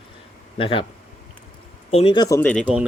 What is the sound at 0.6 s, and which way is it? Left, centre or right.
Speech, left.